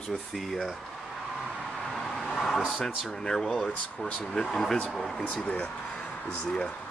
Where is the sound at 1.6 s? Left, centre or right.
Centre.